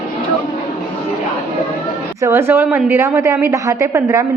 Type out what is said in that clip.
जवळजवळ मंदिरामध्ये आम्ही 10 ते 15 मिनिट.